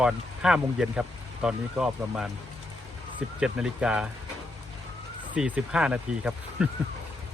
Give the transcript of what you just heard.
อน5โมงเย็นครับ ตอนนี้ก็ประมาณ 17นาฬิกา45 นาทีครับ